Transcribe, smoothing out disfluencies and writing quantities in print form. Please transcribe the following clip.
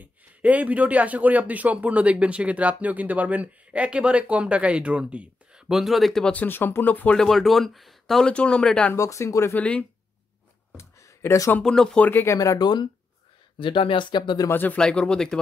এই ভিডিওটি আশা করি আপনি সম্পূর্ণ দেখবেন, সেক্ষেত্রে আপনিও কিনতে পারবেন একেবারে কম টাকায় এই ড্রোনটি। বন্ধুরা দেখতে পাচ্ছেন সম্পূর্ণ ফোল্ডেবল ড্রোন। তাহলে চলুন আমরা এটা আনবক্সিং করে ফেলি। এটা সম্পূর্ণ 4K camera drone, যেটা আমি আজকে আপনাদের মাঝে ফ্লাই করব। দেখতে